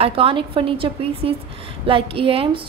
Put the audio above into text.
Iconic furniture pieces like Eames.